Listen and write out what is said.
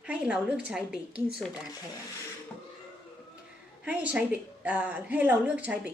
ให้เราเลือกใช้เบกกิ้งโซดาแทน ให้เราเลือกใช้เบ